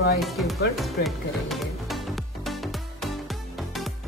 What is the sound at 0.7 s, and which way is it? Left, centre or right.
Music, centre.